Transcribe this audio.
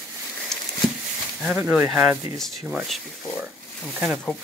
I haven't really had these too much before. I'm kind of